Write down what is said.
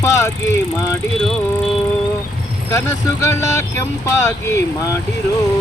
ಕೆಂಪಾಗಿ ಮಾಡಿರೋ, ಕನಸುಗಳ ಕೆಂಪಾಗಿ ಮಾಡಿರೋ.